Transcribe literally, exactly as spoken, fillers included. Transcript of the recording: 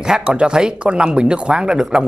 Khác còn cho thấy có năm bình nước khoáng đã được đong.